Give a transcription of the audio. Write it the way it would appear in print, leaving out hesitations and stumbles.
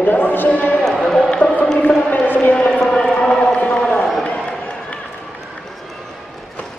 Där har vi tjejerna igen. 8.45 är det som gäller för finalen.